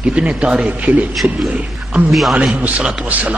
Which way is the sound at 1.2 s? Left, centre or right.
Right.